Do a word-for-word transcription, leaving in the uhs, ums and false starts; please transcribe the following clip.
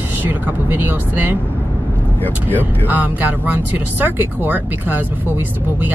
Shoot a couple videos today. Yep, yep, yep. Um, got to run to the circuit court because before we, well, we